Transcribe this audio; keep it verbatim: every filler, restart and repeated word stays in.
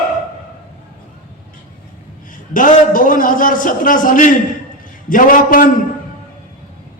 The दोन हजार सतरा साली जेव्हा आपण.